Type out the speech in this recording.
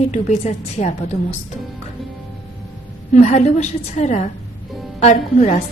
ডুবে যাচ্ছে আপাদমস্তক। ভালোবাসা ছাড়া আর কোনো রাস্তা।